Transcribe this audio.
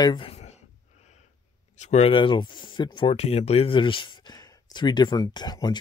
Square that'll fit 14, I believe. There's three different ones.